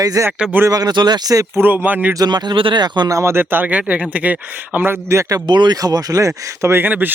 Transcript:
এই যে একটা বড়ই বাগানে চলে আসছে, এই পুরো নির্জন মাঠের ভেতরে। এখন আমাদের টার্গেট এখান থেকে আমরা দু একটা বড়ই খাবো আসলে। তবে এখানে বেশি।